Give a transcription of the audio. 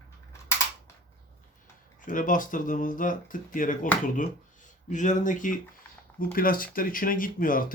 Şöyle bastırdığımızda tık diyerek oturdu. Üzerindeki bu plastikler içine gitmiyor artık.